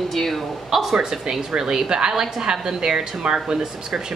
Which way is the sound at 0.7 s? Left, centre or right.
Centre.